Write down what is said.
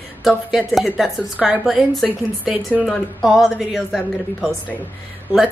Don't forget to hit that subscribe button so you can stay tuned on all the videos that I'm going to be posting. Let's